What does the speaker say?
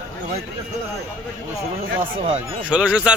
1600।